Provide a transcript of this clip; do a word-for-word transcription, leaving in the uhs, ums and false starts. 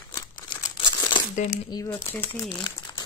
Then ఇవి వచ్చేసి.